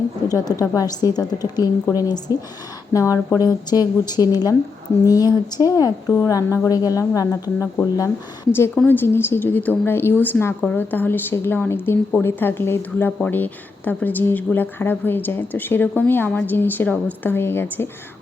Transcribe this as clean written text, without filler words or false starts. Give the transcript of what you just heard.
তো যতটা পারছি ততটা ক্লিন করে নিছি। নেওয়ার পরে হচ্ছে গুছিয়ে নিলাম, নিয়ে হচ্ছে একটু রান্না করে গেলাম, রান্না টান্না করলাম। যে কোনো জিনিসই যদি তোমরা ইউজ না করো তাহলে সেগুলো অনেক দিন পড়ে থাকলে ধুলা পড়ে, তারপরে জিনিসগুলো খারাপ হয়ে যায়। তো সেরকমই আমার জিনিসের অবস্থা হয়ে গেছে।